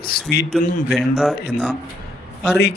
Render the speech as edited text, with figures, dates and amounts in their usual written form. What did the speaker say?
സ്വീറ്റൊന്നും വേണ്ട എന്ന്.